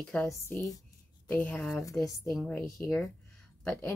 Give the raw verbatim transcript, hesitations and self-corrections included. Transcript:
Because see, they have this thing right here. But